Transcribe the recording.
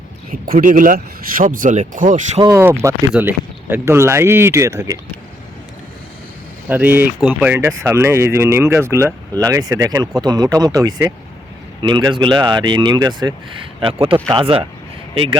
খুঁটিগুলা সব জ্বলে, সব বাতি জ্বলে, একদম লাইট হয়ে থাকে। আর এই কোম্পানিটার সামনে এই যে নিম গাছগুলা লাগাইছে, দেখেন কত মোটা মোটা হইছে নিম গাছগুলা। আর এই নিম গাছে কত তাজা এই।